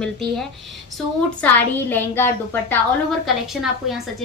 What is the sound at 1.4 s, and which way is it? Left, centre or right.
A woman's voice, centre.